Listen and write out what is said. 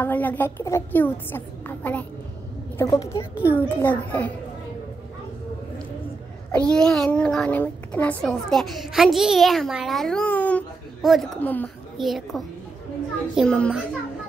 Flower लगा है, कितना क्यूट सा फ्लावर है, देखो कितना क्यूट लग रहा है। और ये हैंड लगाने में कितना सॉफ्ट है। हाँ जी, ये हमारा रूम। वो देखो मम्मा, ये देखो, ये मम्मा।